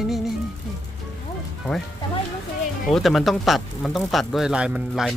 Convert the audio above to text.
นี่ เอาไหม แต่พ่อเองต้องซื้อเองนะ โอ้แต่มันต้องตัดด้วยลายมันลาย